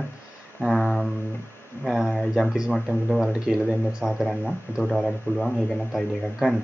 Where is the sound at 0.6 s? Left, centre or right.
Centre.